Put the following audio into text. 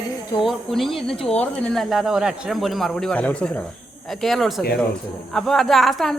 ചോറ് കുനിഞ്ഞിരുന്ന് ചോറ് തിന്നുന്നല്ലാതെ ഒരക്ഷരം പോലും മറുപടി പറയുന്നില്ല. കേരളോത്സവത്തിനാണോ? കേരളോത്സവം. അപ്പോൾ അത് ആ സ്ഥാനത്ത്.